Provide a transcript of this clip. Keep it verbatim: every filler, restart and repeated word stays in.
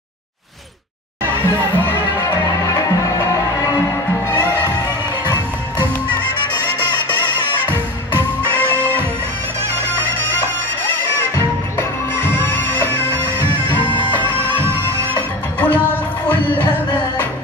والعطف والأمان.